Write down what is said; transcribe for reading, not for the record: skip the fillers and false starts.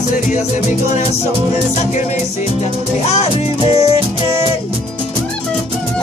Heridas de mi corazón, esas que me hiciste alejarme.